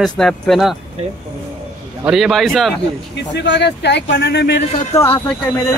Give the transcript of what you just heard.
Snap पे ना। और ये भाई साहब, किसी को अगर स्टैक बनाना है मेरे साथ तो आ सकते हैं मेरे।